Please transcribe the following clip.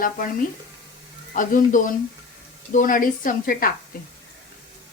पण मी अजून 2-2.5 चमचे टाकते.